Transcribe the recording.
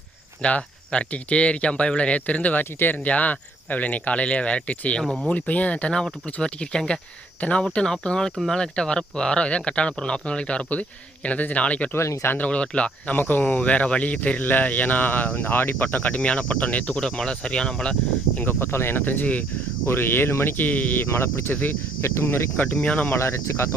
இந்தா விரட்டிக்கிட்டே இருக்கான் பைபிளை. நேற்று இருந்து விரட்டிக்கிட்டே இருந்தியான் பைபிளை. இன்னைக்கு காலையிலேயே விரட்டிச்சு. நம்ம மூலி பையன் தென்னாவட்டு பிடிச்சி விரட்டிக்கிருக்காங்க. தென்னாவட்டு 40 நாளுக்கு மேலே கிட்ட வர இதான் கரெக்டான அப்புறம் 40 நாளைக்கு வரப்போகுது. எனக்கு தெரிஞ்சு நாளைக்கு வரட்டுவா, நீங்கள் சாயந்தரம் கூட வரலாம். நமக்கும் வேறு வழி தெரியல. ஏன்னா இந்த ஆடி பட்டம் கடுமையான பட்டம். நேற்று கூட மழை, சரியான மழை. எங்கே பார்த்தாலும் எனக்கு தெரிஞ்சு ஒரு 7 மணிக்கு மழை பிடிச்சது. 8 மணி வரைக்கும் கடுமையான மழை இருந்துச்சு. காற்று.